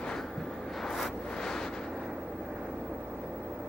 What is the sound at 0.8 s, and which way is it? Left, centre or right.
Vehicle, centre.